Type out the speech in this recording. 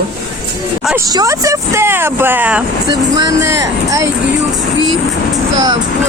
А що це в тебе? Це в мене IQ піца.